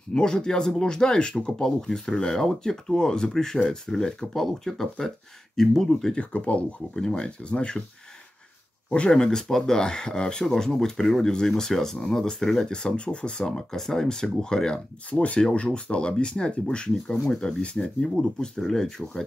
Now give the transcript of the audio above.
Может, я заблуждаюсь, что копалух не стреляю, а вот те, кто запрещает стрелять копалух, те топтать и будут этих копалух, вы понимаете. Значит, уважаемые господа, все должно быть в природе взаимосвязано. Надо стрелять и самцов, и самок. Касаемся глухаря. С лося я уже устал объяснять, и больше никому это объяснять не буду. Пусть стреляют, что хотят.